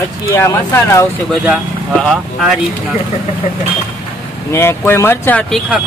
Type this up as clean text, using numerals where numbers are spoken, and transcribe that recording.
પછી આ મસાલા આવશે બધા. આ રીતના. ને કોઈ મરચા તીખા.